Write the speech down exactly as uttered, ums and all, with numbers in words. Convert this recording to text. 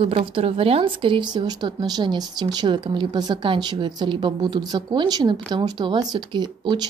Выбрал второй вариант, скорее всего, что отношения с этим человеком либо заканчиваются, либо будут закончены, потому что у вас все-таки очень